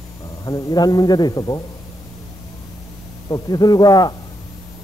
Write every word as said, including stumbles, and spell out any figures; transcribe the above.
하는 이러한 문제도 있었고, 또 기술과